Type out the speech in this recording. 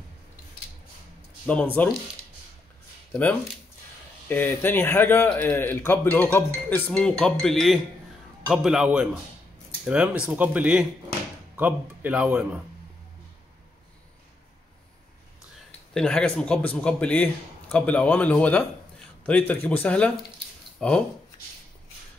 ده منظره. تمام. تاني حاجة الكب اللي هو كب اسمه كب الايه؟ كب العوامه. تمام، اسمه كب الايه؟ كب العوامه. تاني حاجة اسمه كب الايه؟ كب العوامه اللي هو ده. طريقه تركيبه سهلة اهو.